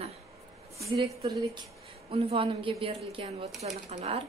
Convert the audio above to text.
Direktorlik unvonimga berilgan вот anaqalar.